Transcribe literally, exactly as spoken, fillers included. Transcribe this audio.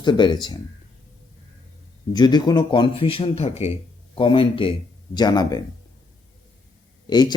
বুঝতে পেরেছেন। যদি কোনো কনফিউশন থাকে, কমেন্টে জানাবেন। এই।